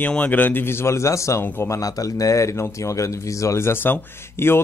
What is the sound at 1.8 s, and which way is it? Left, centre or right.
Speech, left.